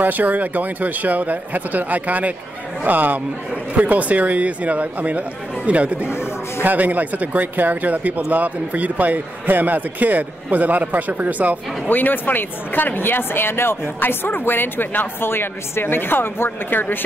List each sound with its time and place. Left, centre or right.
0.0 s a man's voice: right
11.9 s speech: left